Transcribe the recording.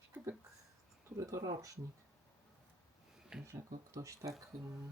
Ciekawe, który to rocznik. Że go ktoś tak.